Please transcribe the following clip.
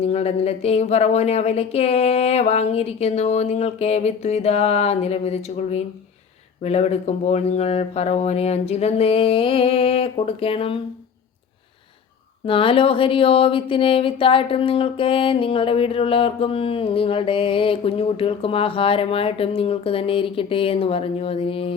നിങ്ങളുടെ നിലത്തെയും ഫറവോനെ വിലയ്ക്ക് വാങ്ങിയിരിക്കുന്നു. നിങ്ങൾക്ക് വിത്തു ഇതാ, നിലം വിതച്ചുകൊള്ളുവീൻ. വിളവെടുക്കുമ്പോൾ നിങ്ങൾ ഫറവോനെ അഞ്ചിലൊന്നേ കൊടുക്കണം. നാലോഹരിയോ വിത്തിനെ വിത്തായിട്ടും നിങ്ങൾക്ക് നിങ്ങളുടെ വീട്ടിലുള്ളവർക്കും നിങ്ങളുടെ കുഞ്ഞുകുട്ടികൾക്കും ആഹാരമായിട്ടും നിങ്ങൾക്ക് തന്നെ ഇരിക്കട്ടെ എന്ന് പറഞ്ഞു. അതിനെ.